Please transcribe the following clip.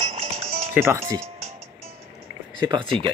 C'est parti. C'est parti, guys.